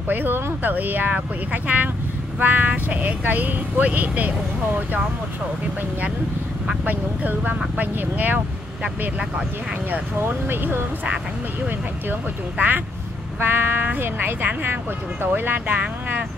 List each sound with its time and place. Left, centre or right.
0.1 s speech: right
6.9 s speech: right
10.1 s speech: right
12.5 s speech: right